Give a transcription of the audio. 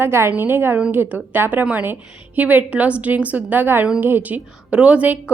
गाळणीने गाळून घेतो त्याप्रमाणे ही वेट लॉस ड्रिंकसुद्धा गाळून घ्यायची. रोज एक.